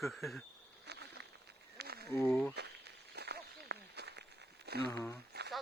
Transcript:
О. Ага.